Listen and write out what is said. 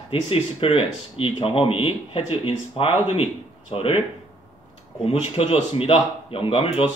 This experience, 이 경험이 has inspired me, 저를 고무시켜 주었습니다. 영감을 주었습니다.